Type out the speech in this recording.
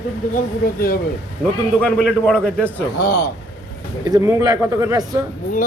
দোকান ফুটাতে হবে। নতুন দোকান বলে একটু বড় করে এসছো? হ্যাঁ। এই যে মোংলায় কত করে বেচছো?